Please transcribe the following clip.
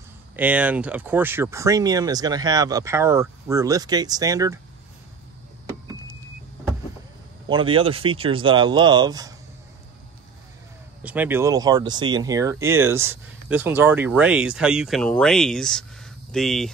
And of course, your Premium is gonna have a power rear liftgate standard. One of the other features that I love, which may be a little hard to see in here, is this one's already raised, how you can raise the